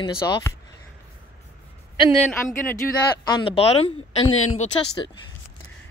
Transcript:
This off. And then I'm gonna do that on the bottom, and then we'll test it.